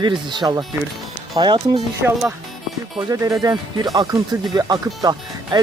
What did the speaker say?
İnşallah diyoruz. Hayatımız inşallah bir koca dereden bir akıntı gibi akıp da.